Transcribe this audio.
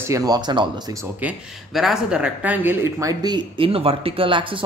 Walks and all those things. Okay, whereas the rectangle, it might be in vertical axis.